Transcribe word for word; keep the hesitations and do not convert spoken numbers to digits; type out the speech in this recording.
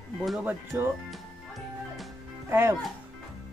बोलो बच्चों, एफ।